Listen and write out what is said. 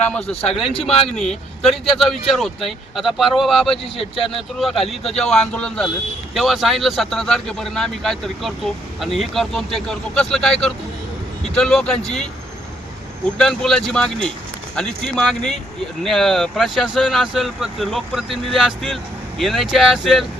ग्रामस्थ सगळ्यांची मागणी आहे, तरी त्याचा विचार होत नाही. आता परवा बाबाजी शेठच्या नेतृत्वाखाली इथं जेव्हा आंदोलन झालं तेव्हा सांगितलं 17 तारखेपर्यंत आम्ही काहीतरी करतो आणि हे करतो आणि ते करतो. कसलं काय करतो? इथं लोकांची उड्डाणपुलाची मागणी आणि ती मागणी प्रशासन असेल, लोकप्रतिनिधी असतील, NHI असेल.